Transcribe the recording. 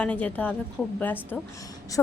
যেতে হবে, খুব ব্যস্ত।